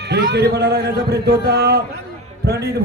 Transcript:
एकेरी पडा लागण्याचा प्रयत्न होता प्रणित.